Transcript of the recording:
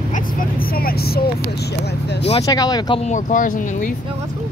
I'd fucking sell my soul for shit like this. You want to check out like a couple more cars and then leave? No, let's go.